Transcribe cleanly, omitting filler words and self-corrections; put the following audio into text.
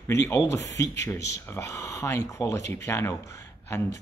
Really all the features of a high quality piano and